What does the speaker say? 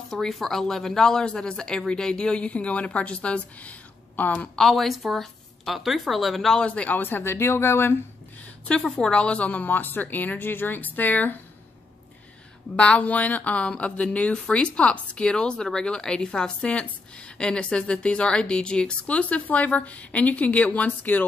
3 for $11. That is an everyday deal. You can go in and purchase those always for 3 for $11. They always have that deal going. 2 for $4 on the Monster Energy drinks there. Buy one of the new Freeze Pop Skittles that are regular 85 cents. And it says that these are a DG exclusive flavor, and you can get one Skittle.